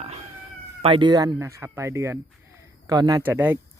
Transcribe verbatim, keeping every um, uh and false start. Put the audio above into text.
ปลายเดือนนะครับ ปลายเดือน ก็น่าจะได้